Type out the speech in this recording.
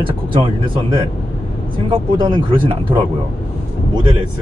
살짝 걱정하긴 했었는데 생각보다는 그러진 않더라고요. 모델 S.